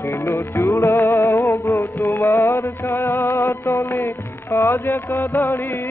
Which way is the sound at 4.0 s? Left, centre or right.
Left.